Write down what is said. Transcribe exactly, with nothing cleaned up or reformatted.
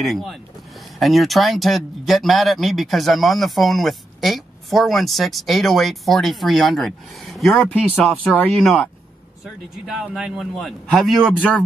And you're trying to get mad at me because I'm on the phone with eight four one six, eight oh eight, four three hundred. You're a peace officer, are you not? Sir, did you dial nine one one? Have you observed